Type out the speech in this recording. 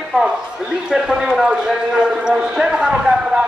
Liesbeth van Nieuwenhuizen en Leon de Boer zijn nog aan elkaar.